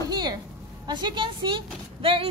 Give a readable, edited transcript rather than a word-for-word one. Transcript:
Here, as you can see, there is